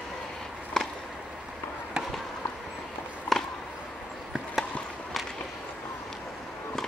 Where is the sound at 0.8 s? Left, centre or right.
Centre.